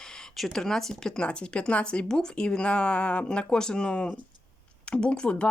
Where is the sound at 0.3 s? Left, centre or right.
Centre.